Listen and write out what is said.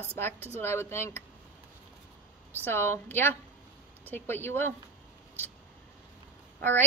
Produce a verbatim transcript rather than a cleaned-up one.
Aspect is what I would think. So, yeah, take what you will. All right.